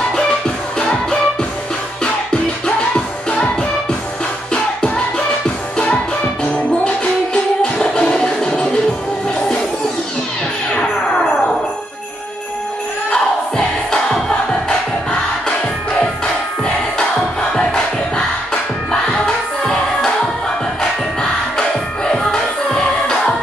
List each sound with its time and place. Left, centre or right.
0.7 s music: centre
2.3 s music: centre
7.8 s music: centre
10.7 s music: centre
13.1 s music: centre
17.5 s music: centre